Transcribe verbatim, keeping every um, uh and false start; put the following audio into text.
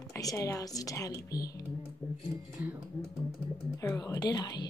I said I was a Tabby Bee. Or did I?